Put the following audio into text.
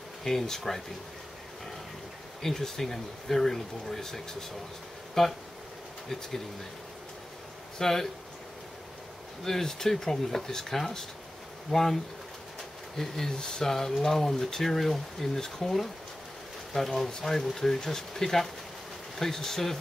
Hand scraping. Interesting and very laborious exercise, but it's getting there. So there's two problems with this cast. One, it is low on material in this corner, but I was able to just pick up a piece of surface.